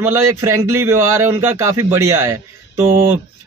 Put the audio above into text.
मतलब एक फ्रैंकली व्यवहार है उनका, काफ़ी बढ़िया है। तो।